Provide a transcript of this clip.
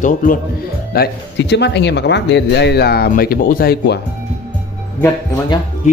Tốt luôn. Đấy, thì trước mắt anh em và các bác đây là mấy cái mẫu dây của Nhật các bác nhá.